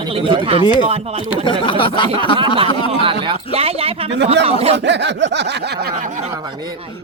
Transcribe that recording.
เลยอยู่ถามก่อนเพราะว่ารู้ว่าจะใส่ พลาดแล้ว ย้ายพามาขอเขาแล้ว มาฝั่งนี้